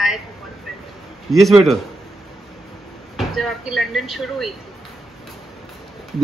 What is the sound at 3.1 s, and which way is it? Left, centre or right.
Speech, centre.